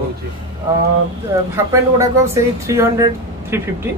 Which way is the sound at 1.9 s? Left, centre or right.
Centre.